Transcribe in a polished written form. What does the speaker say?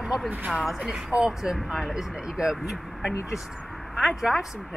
Modern cars, and it's autopilot, isn't it? You go and you just, I drive some places.